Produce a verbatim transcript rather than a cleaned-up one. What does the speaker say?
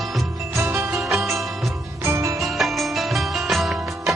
(no speech)